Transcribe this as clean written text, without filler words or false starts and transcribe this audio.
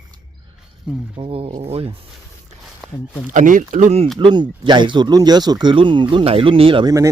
โอ้ย เป็น อันนี้รุ่นใหญ่สุดรุ่นเยอะสุดคือรุ่นไหนรุ่นนี้เหรอพี่มัน